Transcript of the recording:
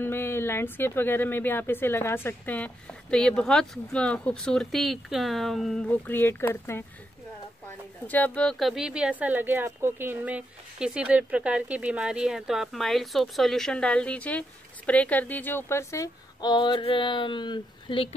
में लैंडस्केप वगैरह में भी आप इसे लगा सकते हैं, तो ये बहुत खूबसूरती वो क्रिएट करते हैं। जब कभी भी ऐसा लगे आपको कि इनमें किसी भी प्रकार की बीमारी है तो आप mild soap solution डाल दीजिए, स्प्रे कर दीजिए ऊपर से, और लिक्विड।